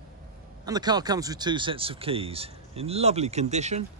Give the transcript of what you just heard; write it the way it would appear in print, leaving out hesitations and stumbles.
And the car comes with two sets of keys in lovely condition.